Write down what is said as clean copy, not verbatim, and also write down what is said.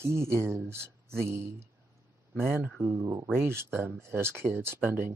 He is the man who raised them as kids, spending